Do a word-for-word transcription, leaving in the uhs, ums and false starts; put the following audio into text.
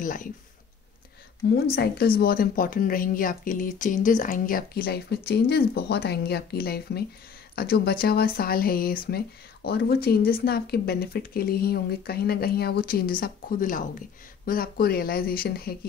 Life. Moon cycles बहुत important रहेंगी आपके लिए। चेंजेस आएंगे आपकी लाइफ में, चेंजेस बहुत आएंगे आपकी लाइफ में जो बचा हुआ साल है ये इसमें, और वो चेंजेस ना आपके बेनिफिट के लिए ही होंगे। कहीं ना कहीं आप वो चेंजेस आप खुद लाओगे, because आपको रियलाइजेशन है कि।